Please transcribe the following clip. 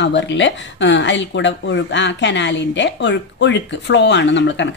അവറിൽ അതിൽ കൂടെ ആ കനാലിന്റെ ഒഴുക്ക് ഫ്ലോ ആണ് നമ്മൾ കണക്കാക്കുന്നത്.